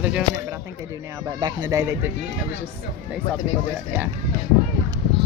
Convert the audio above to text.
They're doing it, but I think they do now. But back in the day, they didn't. It was just they saw people do it. Yeah.